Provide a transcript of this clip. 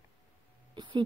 C'est